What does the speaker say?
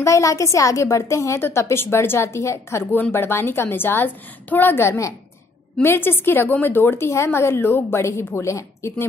खंडवा इलाके से आगे बढ़ते हैं तो तपिश बढ़ जाती है। खरगोन बड़वानी का मिजाज थोड़ा गर्म है। मिर्च इसकी रगों में दौड़ती है, मगर लोग बड़े ही भोले हैं। इतने